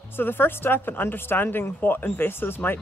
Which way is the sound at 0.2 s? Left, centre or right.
Left.